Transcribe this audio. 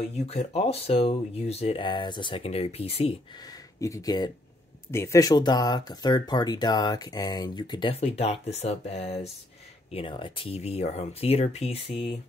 You could also use it as a secondary PC. You could get the official dock, a third-party dock, and you could definitely dock this up as, you know, a TV or home theater PC.